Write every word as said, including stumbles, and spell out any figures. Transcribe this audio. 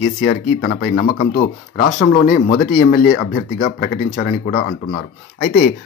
కేసీఆర్కి తనపై నమ్మకంతో రాష్ట్రంలోనే మొదటి ఎమ్మెల్యే అభ్యర్థిగా ప్రకటించారని కూడా అంటున్నారు. అయితే.